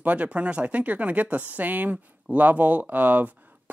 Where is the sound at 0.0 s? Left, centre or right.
Right.